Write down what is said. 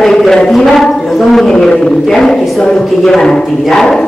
Reiterativa, los dos ingenieros industriales, que son los que llevan actividades.